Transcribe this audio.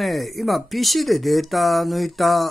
今 PC でデータ抜いた。